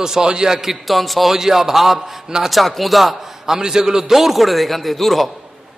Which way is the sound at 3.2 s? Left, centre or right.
Centre.